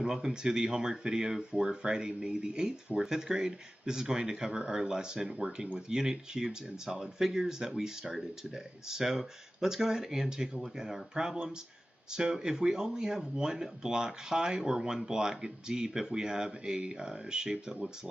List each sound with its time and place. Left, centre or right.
0.0 s speech: centre